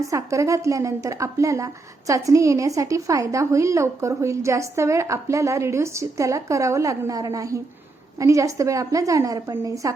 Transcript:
साखर घातल्यानंतर आपल्याला चाचणी येण्यासाठी फायदा होईल, लवकर होईल, जास्त वेळ आपल्याला रिड्यूस त्याला करावं लागणार नाही आणि जास्त वेळ आपला जाणार पण नाही.